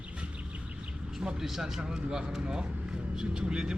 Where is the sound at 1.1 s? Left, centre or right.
Centre.